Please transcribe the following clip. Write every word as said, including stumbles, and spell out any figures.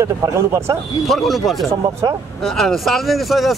त्यो फर्काउनु पर्छ, फर्काउनु पर्छ, सम्भव छ। सार्वजनिक।